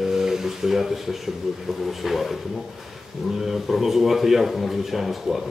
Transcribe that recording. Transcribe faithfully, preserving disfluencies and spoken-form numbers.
Достоятися, щоб проголосувати. Тому прогнозувати явку надзвичайно складно.